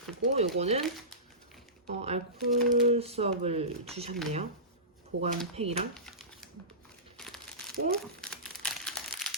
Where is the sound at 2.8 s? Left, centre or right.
Centre.